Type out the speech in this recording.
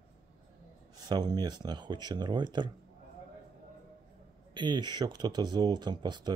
Совместно Хотченройтер. И еще кто-то золотом поставил.